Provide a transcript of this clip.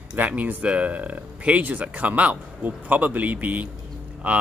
That means the pages that come out will probably be